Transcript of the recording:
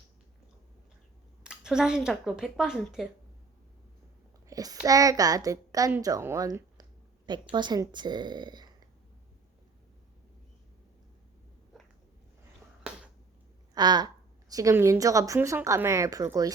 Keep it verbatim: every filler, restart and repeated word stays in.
조사신작도 백 퍼센트. 햇살 가득한 정원 백 퍼센트. 아, 지금 윤조가 풍선감을 불고 있.